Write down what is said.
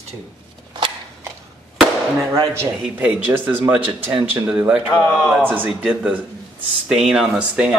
Too. Isn't that right, Jay? He paid just as much attention to the electrical outlets as he did the stain on the stand.